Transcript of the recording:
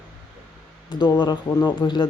В доларах воно виглядає.